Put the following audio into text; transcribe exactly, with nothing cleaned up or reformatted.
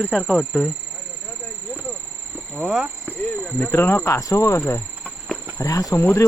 सारखा वाटतोय. हो. मित्रांनो, हा कासव बघ कसा आहे. अरे, हा समुद्री.